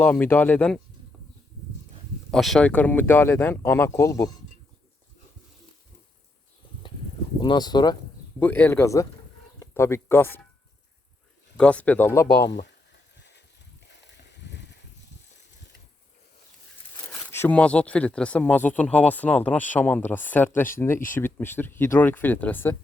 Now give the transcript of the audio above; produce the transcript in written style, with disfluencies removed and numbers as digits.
Müdahale eden, aşağı yukarı müdahale eden ana kol bu. Ondan sonra bu el gazı. Tabi gaz pedalla bağımlı. Şu mazot filtresi, mazotun havasını aldıran şamandıra. Sertleştiğinde işi bitmiştir. Hidrolik filtresi.